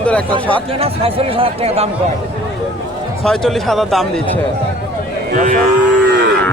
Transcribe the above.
সুন্দর একটা শার্ট। কেনা 46,000 টাকা দাম কয়। 46,000 দাম দিচ্ছে।